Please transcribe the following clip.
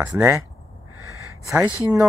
ますね。最新の。